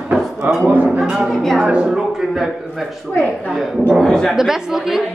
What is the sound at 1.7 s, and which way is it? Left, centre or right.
Speech, centre.